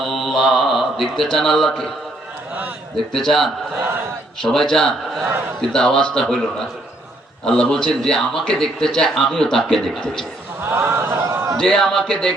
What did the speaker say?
আল্লাহ। দেখতে চান আল্লাহকে? দেখতে চান? সবাই চান? কিন্তু আওয়াজটা হইল না। আল্লাহ বলছেন, যে আমাকে দেখতে চায় আমিও তাকে দেখতে চাই। যে আমাকে।